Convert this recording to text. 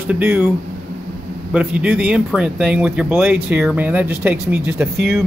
To do, but if you do the imprint thing with your blades here, man, that just takes me just a few